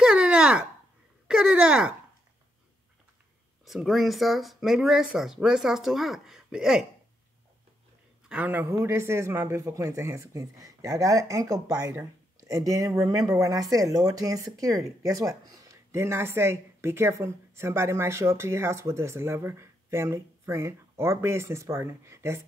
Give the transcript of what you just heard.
Cut it out. Cut it out. Some green sauce, maybe red sauce. Red sauce too hot. But hey, I don't know who this is, my beautiful queens and handsome queens. Y'all got an ankle biter. And then remember when I said loyalty and security. Guess what? Didn't I say, be careful. Somebody might show up to your house, whether it's a lover, family, friend, or business partner that's